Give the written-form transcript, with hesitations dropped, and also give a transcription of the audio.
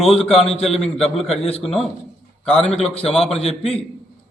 రోజు కాడ నుంచి వెళ్ళి మేము డబ్బులు కట్ చేసుకున్నాం, కార్మికులకు క్షమాపణ చెప్పి.